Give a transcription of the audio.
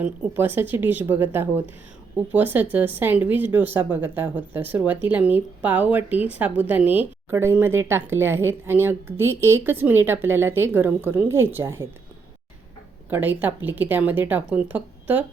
उपवासाची dish बघत आहोत. उपवासाचं sandwich dosa बघत आहोत. तर सुरुवातीला मी पाववाटी साबुदाणे कढईमध्ये टाकले आहेत आणि अगदी एकच मिनिट आपल्याला ते गरम करून घ्यायचे आहेत. कढई तापली की त्यामध्ये टाकून फक्त.